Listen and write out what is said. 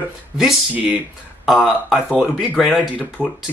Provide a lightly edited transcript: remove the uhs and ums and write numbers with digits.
This year, I thought it would be a great idea to put